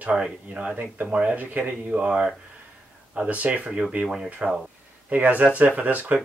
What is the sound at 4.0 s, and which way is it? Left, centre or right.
Speech, centre.